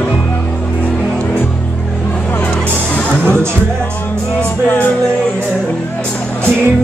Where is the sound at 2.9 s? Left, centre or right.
Left.